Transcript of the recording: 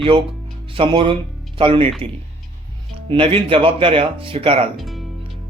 योग समोरून चालून येतील. नवीन जबाबदाऱ्या स्वीकाराल.